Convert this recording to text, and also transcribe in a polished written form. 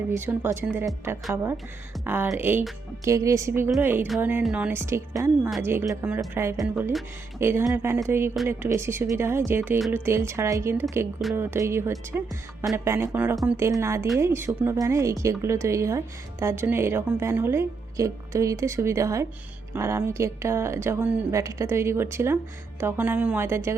ভীষণ পছন্দের একটা খাবার। আর এই কেক রেসিপিগুলো এই ধরনের ননস্টিক প্যান বা যেগুলোকে আমরা ফ্রাই প্যান বলি, এই ধরনের প্যানে তৈরি করলে একটু বেশি সুবিধা হয়, যেহেতু এগুলো তেল ছাড়াই কিন্তু কেকগুলো তৈরি হচ্ছে, মানে প্যানে কোনো রকম তেল না দিয়েই শুকনো প্যানে এই কেকগুলো তৈরি হয়। তার জন্য এরকম প্যান হলেই কেক তৈরিতে সুবিধা হয়। আর আমি কেকটা যখন ব্যাটারটা তৈরি করছিলাম তখন আমি ময়দার জায়গায়